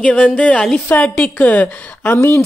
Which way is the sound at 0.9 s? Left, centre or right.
Left.